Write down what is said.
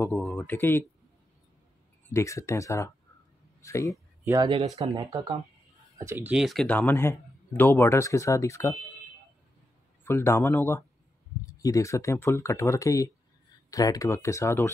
ठीक है, ये देख सकते हैं सारा, सही है। ये आ जाएगा इसका नेक का काम। अच्छा, ये इसके दामन है, दो बॉर्डर्स के साथ इसका फुल दामन होगा। ये देख सकते हैं फुल कटवर्क है ये थ्रेड के वर्क के साथ। और।